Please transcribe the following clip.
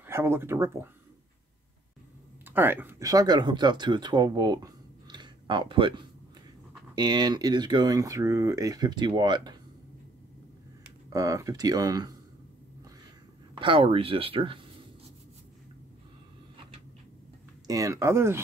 Have a look at the ripple. All right, so I've got it hooked up to a 12 volt output, and it is going through a 50 watt, 50 ohm power resistor. And other